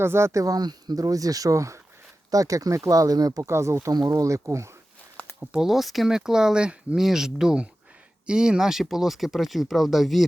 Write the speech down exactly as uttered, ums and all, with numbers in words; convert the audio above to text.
Сказати вам, друзі, що так як ми клали, ми показував в тому ролику, полоски ми клали між. І наші полоски працюють. Правда, вітер.